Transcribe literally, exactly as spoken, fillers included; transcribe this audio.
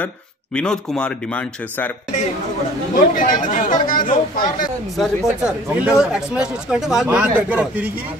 Vinod Kumar demand చేశారు. Sir report sir, వీళ్ళు explanation ఇచ్చుకుంటే వాళ్ళు మా దగ్గర తిరిగి.